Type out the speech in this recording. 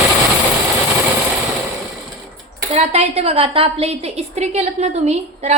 तर आता इथे बघा, आता आपल्या इथे इस्त्री केलं ना तुम्ही तर.